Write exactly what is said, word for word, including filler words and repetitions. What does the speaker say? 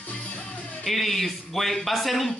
Iris, güey, va a ser un